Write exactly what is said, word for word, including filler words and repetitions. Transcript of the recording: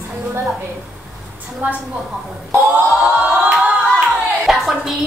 ฉันรู้แล้วล่ะเบน ฉันว่าฉันโหวตฮอร์โมน แต่คนนี้